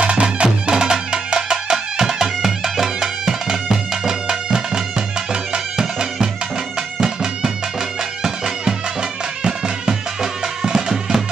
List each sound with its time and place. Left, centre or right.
0.0 s music: right; by 11.2 s centre